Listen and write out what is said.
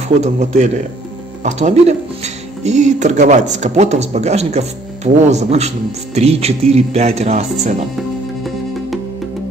Входом в отеле автомобиля и торговать с капотов, с багажников по завышенным в 3, 4, 5 раз ценам.